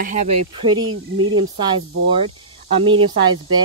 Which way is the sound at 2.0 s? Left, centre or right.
Centre.